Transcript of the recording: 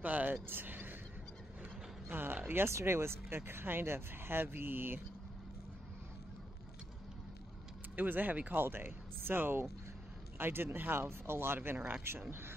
But yesterday was a kind of heavy, it was a heavy call day. So I didn't have a lot of interaction.